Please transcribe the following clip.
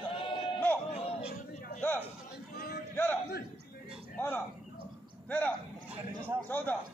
9, 10, 11, 12, 13, 14।